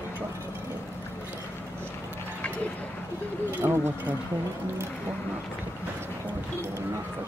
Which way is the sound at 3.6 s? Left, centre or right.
Right.